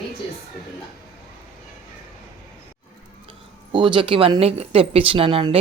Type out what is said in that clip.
చేసుకుంటున్నా. పూజకి ఇవన్నీ తెప్పించినానండి.